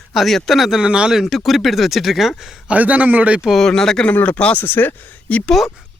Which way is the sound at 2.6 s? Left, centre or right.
Right.